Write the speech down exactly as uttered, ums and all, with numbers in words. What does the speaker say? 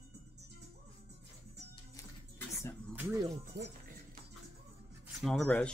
Do something real quick. Smaller brush.